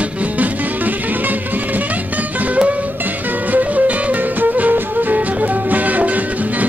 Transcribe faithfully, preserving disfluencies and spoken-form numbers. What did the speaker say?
(no speech)